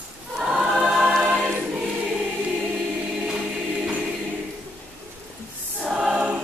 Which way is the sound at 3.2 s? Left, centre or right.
Centre.